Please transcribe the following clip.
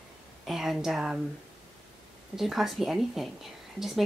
And it didn't cost me anything. It just